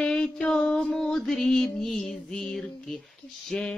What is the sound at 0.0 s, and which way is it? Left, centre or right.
Music, centre.